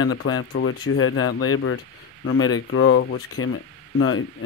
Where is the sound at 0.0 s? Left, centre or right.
Left.